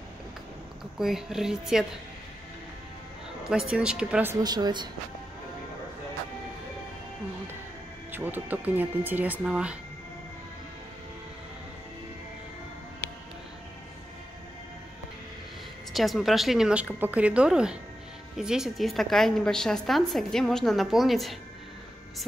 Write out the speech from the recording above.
Какой раритет. Пластиночки прослушивать. Вот. Чего тут только нет интересного. Сейчас мы прошли немножко по коридору. И здесь вот есть такая небольшая станция, где можно наполнить.